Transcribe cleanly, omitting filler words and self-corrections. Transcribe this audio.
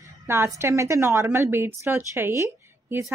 Last time అయితే normal బీడ్స్లో వచ్చాయి. ఈ.